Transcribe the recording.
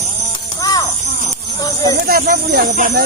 Pamita na bu ya ka ba.